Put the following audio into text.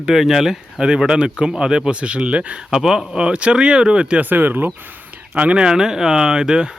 ഇട്ട് കഴിഞ്ഞാൽ അത് ഇവിടെ നിൽക്കും അതേ പൊസിഷനിൽ. അപ്പോൾ ചെറിയ ഒരു വ്യത്യാസമേ വരുള്ളൂ. അങ്ങനെയാണ് ഇത്.